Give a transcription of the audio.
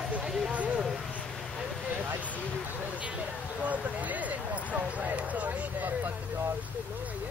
I do too. Well, the fusing won't go away. But the dogs.